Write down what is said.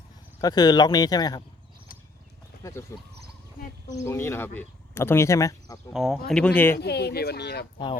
ก็คือล็อกนี้ใช่ไหมครับ น่าจะสุด แค่ตรง ตรงนี้เหรอครับพี่ เอาตรงนี้ใช่ไหม ครับ อ๋อ อันนี้เพิ่งเท เพิ่งเทวันนี้ครับ อ๋อ